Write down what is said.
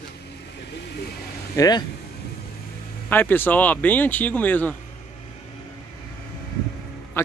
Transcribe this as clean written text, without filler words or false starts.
É? Aí, pessoal, ó, bem antigo mesmo.